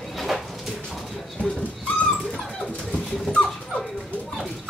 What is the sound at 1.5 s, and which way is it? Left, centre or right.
Dog, left.